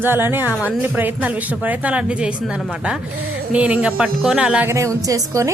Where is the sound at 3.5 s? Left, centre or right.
Centre.